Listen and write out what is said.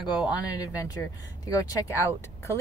Go on an adventure to go check out.